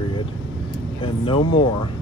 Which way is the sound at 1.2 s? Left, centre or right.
Centre.